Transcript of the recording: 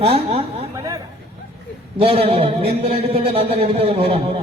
ಹಾ? ನೋಡೋಣ, ನಿಂದ ನಡೀತದೆ, ನಂದ ನಡೀತದೆ, ನೋಡೋಣ.